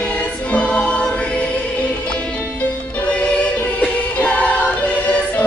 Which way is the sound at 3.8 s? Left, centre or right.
Centre.